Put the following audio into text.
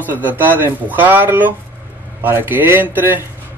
Vamos a tratar de empujarlo para que entre.